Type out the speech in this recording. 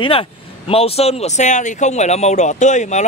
Này, màu sơn của xe thì không phải là màu đỏ tươi mà.